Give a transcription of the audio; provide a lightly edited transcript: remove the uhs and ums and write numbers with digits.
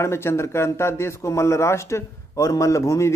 में चंद्रकांता देश को मल्ल राष्ट्र और मल्लभूमि।